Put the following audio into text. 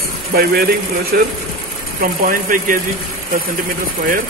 By varying pressure from 0.5 kg per centimeter square.